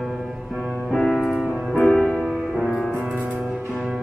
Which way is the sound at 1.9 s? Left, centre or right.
Left.